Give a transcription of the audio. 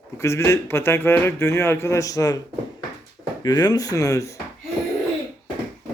Bu kız bir de paten kayarak dönüyor arkadaşlar. Görüyor musunuz?